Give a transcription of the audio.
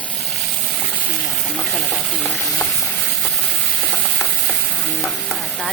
आता मसाला टाकून घेतला आणि आता.